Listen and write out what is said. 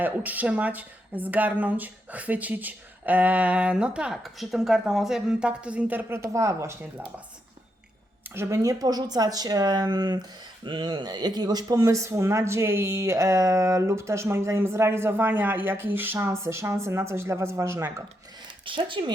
Utrzymać, zgarnąć, chwycić. No tak, przy tym karta mocy ja bym tak to zinterpretowała właśnie dla Was. Żeby nie porzucać jakiegoś pomysłu, nadziei lub też moim zdaniem zrealizowania jakiejś szansy na coś dla Was ważnego. Trzeci